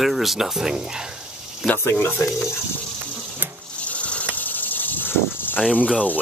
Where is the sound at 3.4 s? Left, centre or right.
Right.